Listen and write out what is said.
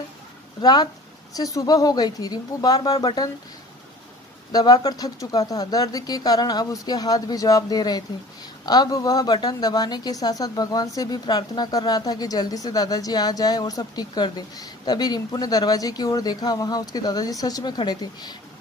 रात से सुबह हो गई थी। रिम्पू बार बार बटन दबाकर थक चुका था। दर्द के कारण अब उसके हाथ भी जवाब दे रहे थे। अब वह बटन दबाने के साथ साथ भगवान से भी प्रार्थना कर रहा था कि जल्दी से दादाजी आ जाए और सब ठीक कर दे। तभी रिम्पू ने दरवाजे की ओर देखा, वहां उसके दादाजी सच में खड़े थे।